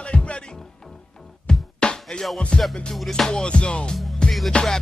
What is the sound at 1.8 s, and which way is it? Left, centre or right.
Music, left.